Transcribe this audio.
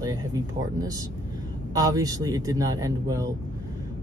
Play a heavy part in this. Obviously, it did not end well.